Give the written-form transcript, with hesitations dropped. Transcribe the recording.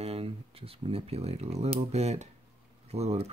And just manipulate it a little bit, a little bit of